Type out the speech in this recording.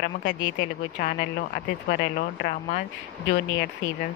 ప్రముఖ జీ తెలుగు ఛానల్లో అతి త్వరలో drama junior season.